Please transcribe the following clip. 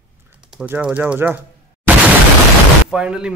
हो जा हो जा हो जा। फाइनली।